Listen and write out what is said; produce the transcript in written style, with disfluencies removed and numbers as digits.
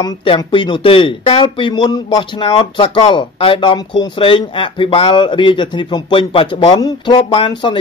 ទាំងពីរនោះទេ។ កាលពីមុនបោះឆ្នោតសកល ឯកឧត្តមខួងស្រេង អភិបាលរាជធានីភ្នំពេញបច្ចុប្បន្ន ធ្លាប់បានសន្